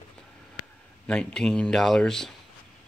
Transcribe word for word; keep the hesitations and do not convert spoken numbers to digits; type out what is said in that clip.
nineteen dollars.